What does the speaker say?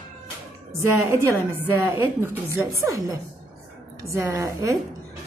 زائد، يلا يا مس زائد، نكتب الزائد سهلة، زائد.